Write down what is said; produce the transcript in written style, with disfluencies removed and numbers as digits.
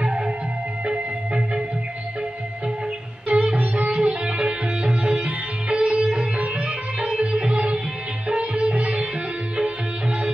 (no speech)